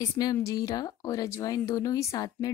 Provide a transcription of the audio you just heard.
इसमें हम जीरा और अजवाइन दोनों ही साथ में